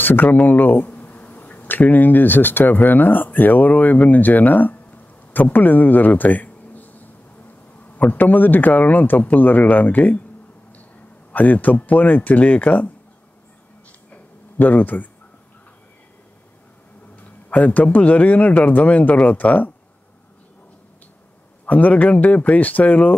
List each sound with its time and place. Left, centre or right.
0.0 s speech: left
8.1 s speech: left
11.3 s speech: left
14.6 s speech: left
17.2 s speech: left
21.6 s speech: left